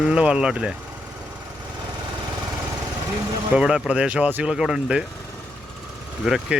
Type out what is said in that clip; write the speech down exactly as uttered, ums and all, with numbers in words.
വെള്ളാട്ടില്ലേ. ഇപ്പോൾ ഇവിടെ പ്രദേശവാസികളൊക്കെ ഇവിടെ ഉണ്ട്. ഇവരൊക്കെ.